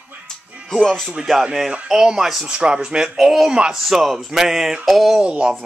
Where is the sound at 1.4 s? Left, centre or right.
Centre.